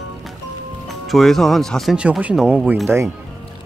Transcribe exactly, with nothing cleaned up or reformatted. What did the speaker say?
조에서 한 사 센티미터 훨씬 넘어 보인다.